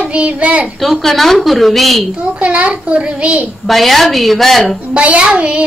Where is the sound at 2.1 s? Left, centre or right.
Right.